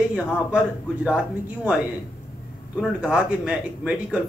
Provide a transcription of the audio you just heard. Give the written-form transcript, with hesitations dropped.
यहाँ पर गुजरात में क्यों आए हैं? तो उन्होंने कहा कि मैं एक मेडिकल।